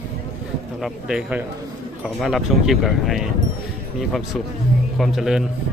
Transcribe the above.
สำหรับผู้ใดเข้ามารับชมคลิปก็ให้ มีความสุขความเจริญ